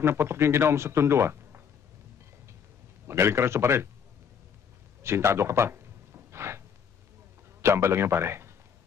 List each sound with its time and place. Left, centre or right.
0.0 s speech: right
3.1 s speech: right
5.0 s a sound: right
7.6 s speech: right